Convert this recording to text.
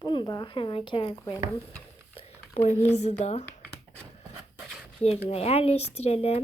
Bunu da hemen kenara koyalım. Boyamızı da yerine yerleştirelim.